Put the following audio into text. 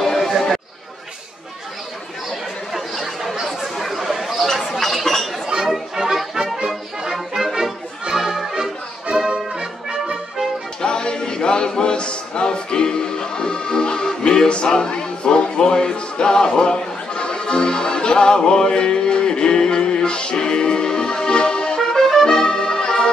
Steigerl muss naufgehn, mir san vom Wald daheim, der Wald is schön.